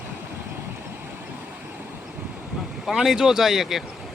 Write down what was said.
પાણી જો જાય એક એક.